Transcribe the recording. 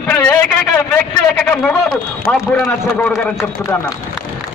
ఏకైక వ్యక్తి, ఏకైక మొగోడు మా బూర నర్సయ్య గౌడ్ గారు అని చెప్తున్నాను.